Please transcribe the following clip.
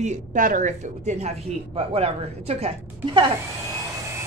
Be better if it didn't have heat, but whatever. It's okay.